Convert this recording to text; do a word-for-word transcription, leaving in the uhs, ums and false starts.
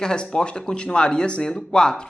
Que a resposta continuaria sendo quatro.